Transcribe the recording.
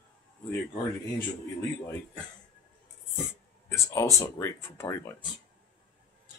The Guardian Angel Elite Light is also great for party lights.